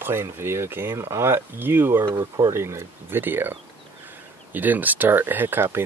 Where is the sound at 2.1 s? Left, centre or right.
Right.